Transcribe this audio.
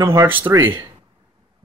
Hearts 3.